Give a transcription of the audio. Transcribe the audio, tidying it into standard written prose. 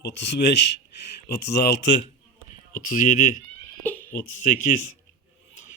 35, 36, 37, 38.